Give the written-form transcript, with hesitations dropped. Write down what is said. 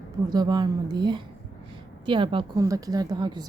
Burada var mı diye. Diğer balkondakiler daha güzel.